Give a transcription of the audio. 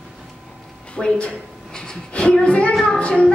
Wait. Here's an option.